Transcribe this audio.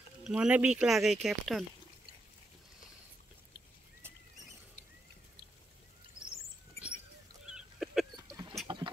મને બીક લાગે કેપ્ટન.